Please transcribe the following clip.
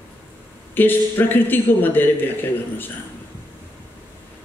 Yes प्रकृतिको म धेरै व्याख्या गर्न चाहन्न।